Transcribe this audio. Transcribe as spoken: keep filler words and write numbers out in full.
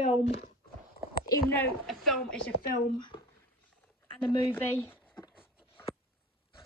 Film. Even though a film is a film and a movie.